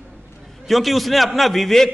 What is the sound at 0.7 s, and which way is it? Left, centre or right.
A man's voice, centre.